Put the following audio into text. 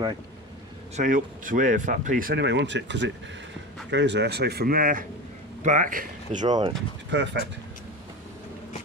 It's only up to here for that piece anyway, wasn't it? Because it goes there. So from there back is right. It's perfect.